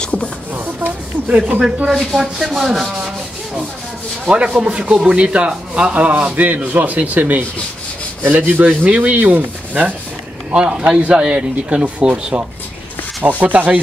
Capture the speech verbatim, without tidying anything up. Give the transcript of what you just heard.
Desculpa. Ó. Cobertura de quatro semanas. Ó. Olha como ficou bonita a, a Vênus, ó, sem semente. Ela é de dois mil e um, né? Ó, a raiz aérea indicando força, ó. Ó, quanta raiz.